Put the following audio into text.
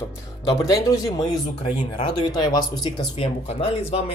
Добрий день, друзі, ми з України. Радо вітаю вас усіх на своєму каналі. З вами